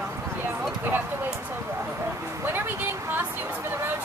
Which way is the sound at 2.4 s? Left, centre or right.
Right.